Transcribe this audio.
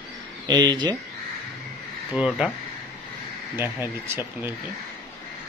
এই যে পুরোটা দেখাই দিচ্ছি আপনাদেরকে।